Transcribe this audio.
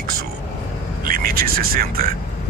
Limite 60.